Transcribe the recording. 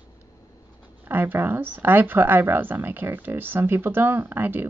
Eyebrows. I put eyebrows on my characters. Some people don't. I do.